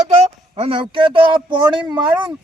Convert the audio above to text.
તો અને હવે તો આ પોણી મારું.